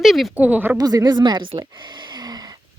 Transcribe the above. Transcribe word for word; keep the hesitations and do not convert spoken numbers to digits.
І в кого гарбузи не змерзли.